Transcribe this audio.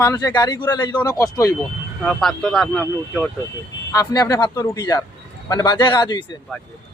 মানুষের গাড়ি ঘোড়া লেগে অনেক কষ্ট হইব। পাথর আপনি আপনি উঠতে পারতেছে। আপনি আপনি পাথর উঠি যার, মানে বাজে কাজ হইছে। বাজে।